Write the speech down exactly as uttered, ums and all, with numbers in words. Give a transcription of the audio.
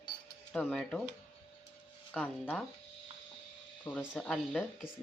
Tomato, कांदा, थोडंसं आलं किसलं.